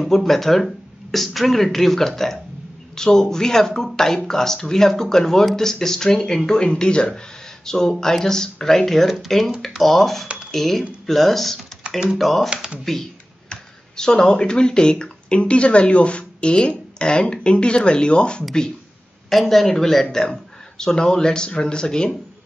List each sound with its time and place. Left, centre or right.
0.0 s speech: centre
19.2 s speech: centre